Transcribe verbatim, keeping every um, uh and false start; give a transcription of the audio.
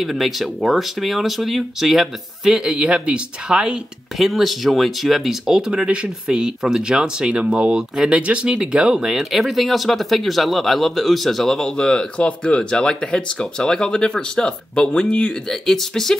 Even makes it worse, to be honest with you. So you have the thin, you have these tight pinless joints. You have these Ultimate Edition feet from the John Cena mold, and they just need to go, man. Everything else about the figures I love. I love the Usos. I love all the cloth goods. I like the head sculpts. I like all the different stuff. But when you, it's specific.